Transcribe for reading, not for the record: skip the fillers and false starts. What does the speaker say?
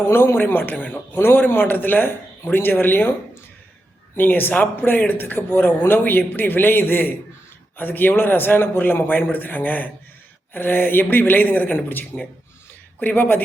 உணவு முறை மாற்றம் வேணும். உணவு முறை மாற்றத்தில் முடிஞ்ச வரையிலையும் நீங்கள் சாப்பிட எடுத்துக்க போகிற உணவு எப்படி விளையுது, அதுக்கு எவ்வளோ ரசாயன பொருள் நம்ம பயன்படுத்துகிறாங்க, எப்படி விளையுதுங்கிறத கண்டுபிடிச்சிக்கோங்க. குறிப்பாக.